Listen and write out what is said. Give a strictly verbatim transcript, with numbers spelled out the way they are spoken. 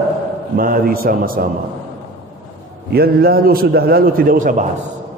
Mari sama-sama. Yang lalu sudah lalu, tidak usah bahas.